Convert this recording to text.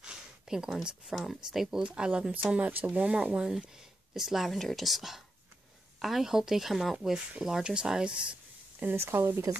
Pink ones from Staples. I love them so much. The Walmart one, this lavender, just, I hope they come out with larger size in this color because